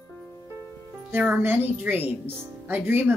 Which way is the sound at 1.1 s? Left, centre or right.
Right.